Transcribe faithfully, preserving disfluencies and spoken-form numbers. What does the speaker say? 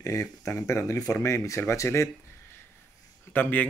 Eh, están esperando el informe de Michelle Bachelet. También.